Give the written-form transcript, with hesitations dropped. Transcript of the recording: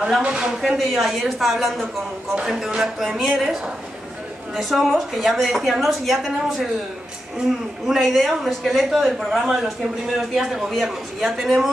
Hablamos con gente, yo ayer estaba hablando con gente de un acto de Mieres, de Somos, que ya me decían, no, si ya tenemos una idea, un esqueleto del programa de los 100 primeros días de gobierno, si ya tenemos.